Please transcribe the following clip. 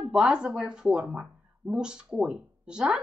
Базовая форма. Мужской.